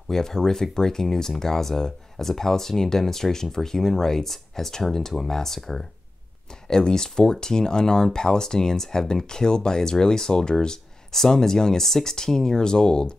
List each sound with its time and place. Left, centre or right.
0.1 s speech: centre
6.7 s speech: left